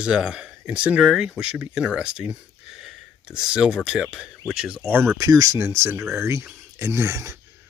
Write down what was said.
Incendiary, which should be interesting. The Silvertip, which is armor piercing incendiary, and then